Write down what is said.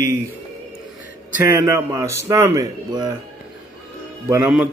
Tearing up my stomach, boy. But I'm gonna